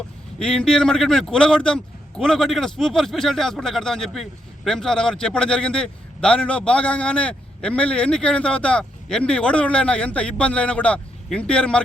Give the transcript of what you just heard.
ఈ interior market మేము కూలగొడతాం, కూలగొట్టి ఇక్కడ super speciality hospital కడతామని చెప్పి ప్రేమ్ సాగర్ గారు చెప్పడం జరిగింది. దానిలో భాగంగానే ఎమ్మెల్యే ఎన్నికైన తర్వాత ఎన్ని ఒడిదుడులైనా ఎంత ఇబ్బందులైనా కూడా ఇంటీరియర్ మార్కెట్.